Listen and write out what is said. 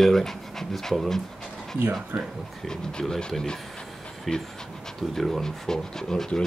Right, this problem. Yeah, correct. Okay, July 25th, 2014, July.